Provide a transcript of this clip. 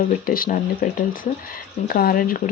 పెట్టేసిన అన్ని పెటల్స్. ఇంకా ఆరెంజ్.